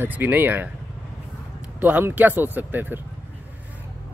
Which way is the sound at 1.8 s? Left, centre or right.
Right.